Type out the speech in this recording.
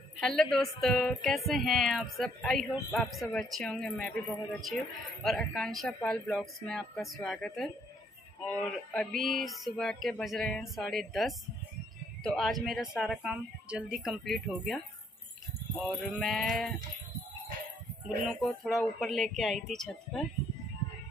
Hello दोस्तों, कैसे हैं आप सब? I hope आप सब अच्छे होंगे। मैं भी बहुत अच्छी हूँ और आकांक्षा पाल ब्लॉग्स में आपका स्वागत है। और अभी सुबह के बज रहे हैं 10:30। तो आज मेरा सारा काम जल्दी कंप्लीट हो गया और मैं गुन्नू को थोड़ा ऊपर लेके आई थी छत पर।